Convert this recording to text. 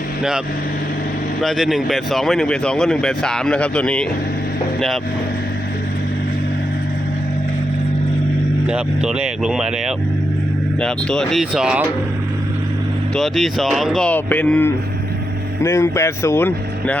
นะครับ น่าจะ182ไม่182ก็183นะครับตัวนี้ นะครับ นะครับ ตัวแรกลงมาแล้ว นะครับ ตัวที่สอง ตัวที่สองก็เป็น180นะ